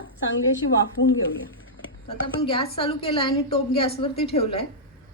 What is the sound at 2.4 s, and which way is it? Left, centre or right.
A woman's voice, centre.